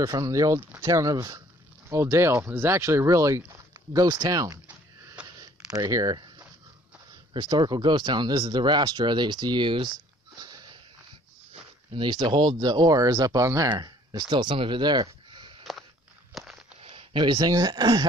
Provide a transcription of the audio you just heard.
From the old town of Old Dale is actually a really ghost town right here. Historical ghost town. This is the rastra they used to use. And they used to hold the ores up on there. There's still some of it there. Anyways, things.